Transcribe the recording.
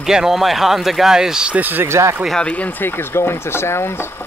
Again, all my Honda guys, this is exactly how the intake is going to sound.